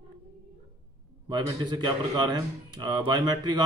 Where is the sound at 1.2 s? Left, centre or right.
Centre.